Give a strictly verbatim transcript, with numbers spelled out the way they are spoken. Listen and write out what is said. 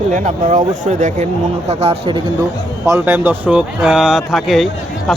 আপনারা অবশ্যই দেখেন মনুর কাকার সেটা কিন্তু অল টাইম দর্শক আহ, থাকেই।